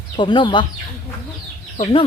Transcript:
ผมนุ่มบ่ ผมนุ่ม.